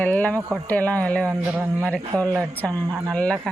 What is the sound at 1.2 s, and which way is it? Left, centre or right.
Speech, right.